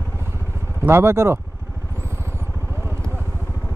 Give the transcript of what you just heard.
Bye bye करो।